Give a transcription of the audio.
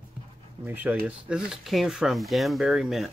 Let me show you. This came from Danbury Mint.